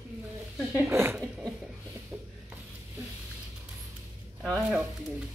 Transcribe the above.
I'll help you.